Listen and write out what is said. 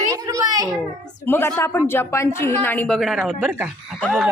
हो. मग आता आपण जपानची ही नाणी बघणार आहोत बरं का. आता बघा.